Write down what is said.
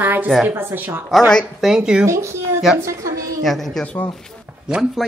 Just give us a shot. All right, thank you. Thank you. Thanks for coming. Yeah, thank you as well. One flight.